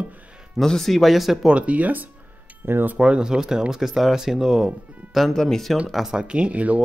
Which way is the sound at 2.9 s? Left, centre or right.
Right.